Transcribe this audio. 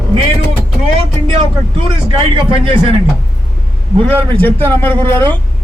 నేను throughout India ఒక tourist గైడ్గా పనిచేశానండి. గురుగారు మీరు చెప్తే నమ్మరు గురుగారు.